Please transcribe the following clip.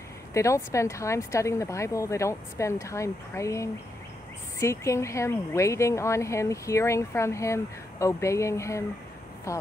They don't spend time studying the Bible. They don't spend time praying, seeking Him, waiting on Him, hearing from Him, obeying Him, following.